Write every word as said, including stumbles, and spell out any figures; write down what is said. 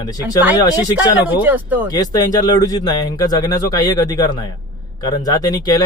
शिक्षा म्हणजे अशी काय केस काय शिक्षा नको. लढूची असतो? केस तर यांच्यावर लढूचीच नाही. ह्यांका जगण्याचो काही एक अधिकार नाही, कारण जा त्यांनी केलाय.